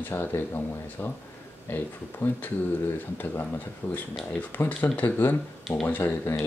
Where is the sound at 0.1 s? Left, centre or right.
Left.